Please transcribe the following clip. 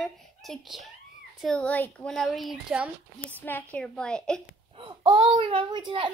To like whenever you jump, you smack your butt. Oh, remember we did that?